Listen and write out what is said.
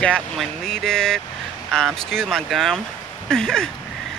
Scalp when needed. Excuse my gum.